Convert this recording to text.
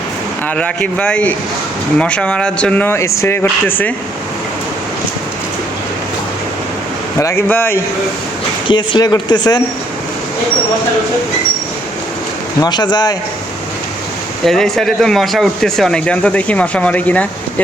আর রাকিব ভাই মশা মারার জন্য স্প্রে করতেছে। রাকিব ভাই কি স্প্রে করতেছেন? মশা যায়? এই যে সাইডে তো মশা উঠতেছে অনেক, দেন তো দেখি মশা মরে কিনা।